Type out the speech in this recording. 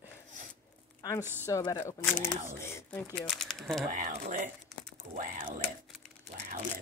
I'm so bad at opening these. Thank you. Growlithe, Growlithe, Growlithe.